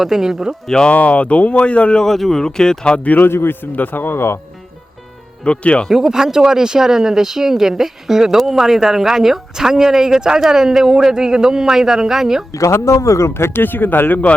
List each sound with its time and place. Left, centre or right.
0.0 s speech: centre
0.7 s speech: centre
0.9 s speech: left
2.0 s speech: centre; by 3.2 s left
3.2 s a man's voice: left
5.4 s speech: left
5.9 s speech: centre
12.5 s speech: left